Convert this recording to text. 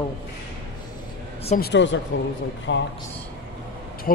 Some stores are closed, like Cox.